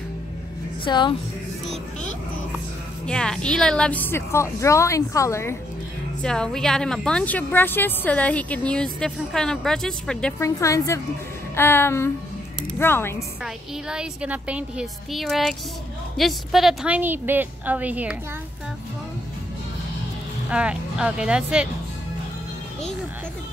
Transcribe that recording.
So, yeah, Eli loves to draw and color. So we got him a bunch of brushes so that he can use different kind of brushes for different kinds of drawings. All right, Eli is gonna paint his T-Rex. Just put a tiny bit over here. All right, okay, that's it.